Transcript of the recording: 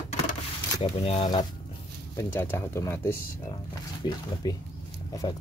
Jika punya alat pencacah otomatis alangkah lebih efektif.